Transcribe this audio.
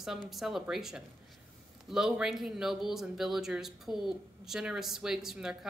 Some celebration. Low-ranking nobles and villagers pull generous swigs from their cups.